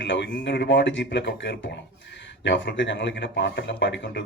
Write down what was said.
ഇങ്ങനെ ഒരുപാട് ജീപ്പിലൊക്കെ കയറി പോകണം. ജാഫർക്ക് ഞങ്ങളിങ്ങനെ പാട്ടെല്ലാം പാടിക്കൊണ്ട്.